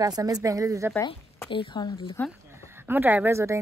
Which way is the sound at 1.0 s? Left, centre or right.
Centre.